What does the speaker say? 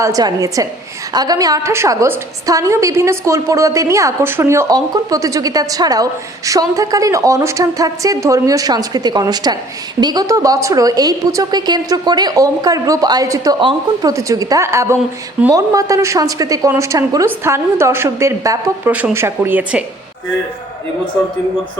জানিয়েছেন। আগামী 28 আগস্ট স্থানীয় বিভিন্ন স্কুল পড়ুয়াদের নিয়ে আকর্ষণীয় অঙ্কন প্রতিযোগিতা ছাড়াও সন্ধ্যাকালীন অনুষ্ঠান থাকছে ধর্মীয় সাংস্কৃতিক অনুষ্ঠান। বিগত বছরও এই পুজোকে কেন্দ্র করে ওমকার গ্রুপ আয়োজিত অঙ্কন প্রতিযোগিতা এবং মন মাতানো সাংস্কৃতিক অনুষ্ঠানগুলো স্থানীয় দর্শকদের ব্যাপক প্রশংসা কুড়িয়েছে। এবছর 3 বছর।